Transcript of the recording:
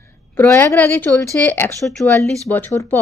প্রয়াগরাজে চলছে 144 বছর পর।